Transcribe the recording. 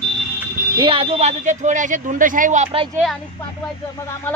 ही आजूबाजूचे थोडे असे धुंडशाही वापरायचे आणि पाठवायचं. मग आम्हाला.